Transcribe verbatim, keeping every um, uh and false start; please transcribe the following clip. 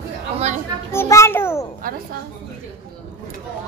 어머니. 이 바로. 알았어, 알았어.